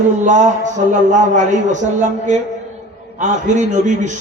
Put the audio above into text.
রাসূলুল্লাহ সাল্লাল্লাহু আলাইহি ওয়াসাল্লামকে আখিরি নবী।